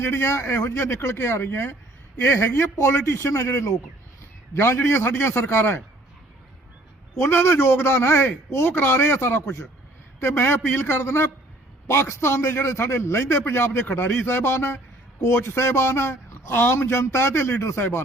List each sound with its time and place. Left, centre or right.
0.0 s a man's voice: left
7.2 s a man's voice: left
8.6 s a man's voice: left